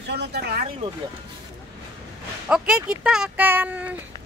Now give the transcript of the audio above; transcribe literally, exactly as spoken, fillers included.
Sono ntar lari lo dia. Oke, kita akan.